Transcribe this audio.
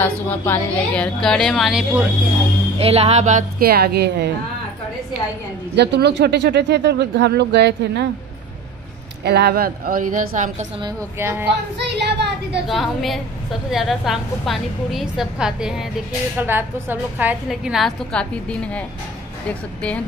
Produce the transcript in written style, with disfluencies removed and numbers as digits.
सासू माँ पानी लेके आ रहे। कड़े मानीपुर इलाहाबाद के आगे है। हाँ, कड़े से आई है। जब तुम लोग छोटे छोटे थे तो हम लोग गए थे ना इलाहाबाद। और इधर शाम का समय हो गया है। कौन सा इलाहाबाद इधर? गांव में सबसे ज़्यादा शाम को पानी पूरी सब खाते हैं। देखिए कल रात को सब लोग खाए थे, लेकिन आज तो काफ़ी दिन है, देख सकते हैं।